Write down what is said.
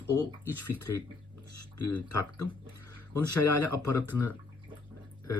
O iç filtreyi taktım. Onun şelale aparatını.